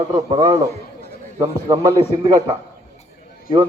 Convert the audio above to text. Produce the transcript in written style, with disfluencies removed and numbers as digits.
ಬರಾಳು, ನಮ್ಮಲ್ಲಿ ಸಿಂಧಘಟ್ಟ. ಈ ಒಂದು.